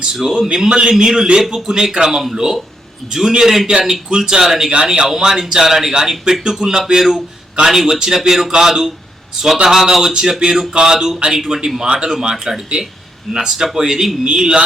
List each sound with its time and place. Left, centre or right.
0.0 s a man's voice: centre
11.9 s a man's voice: right
14.3 s speech: right